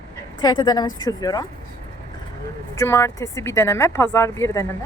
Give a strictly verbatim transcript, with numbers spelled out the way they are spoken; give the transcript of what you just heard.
T Y T denemesi çözüyorum. Cumartesi bir deneme, pazar bir deneme.